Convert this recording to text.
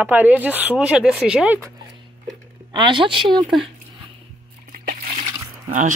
A parede suja desse jeito, haja tinta. Haja.